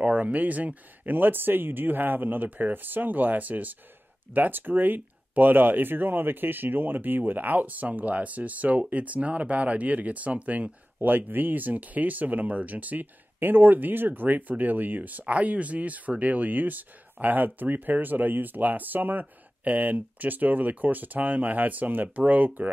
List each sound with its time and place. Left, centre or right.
0.0 s speech: right
11.0 s speech: right